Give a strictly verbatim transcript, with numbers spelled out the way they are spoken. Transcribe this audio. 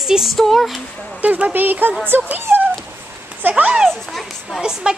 Store. There's my baby cousin Sophia. Say hi. This is my.